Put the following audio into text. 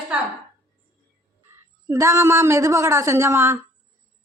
இந்தாங்கம்மா, மெது பக்கோடா செஞ்சம்மா.